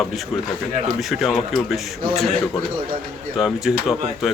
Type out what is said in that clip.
Publish করে থাকেন। তো বিষয়টি আমাকেও বেশ উজ্জীবিত করে। তো আমি যেহেতু আপাতত।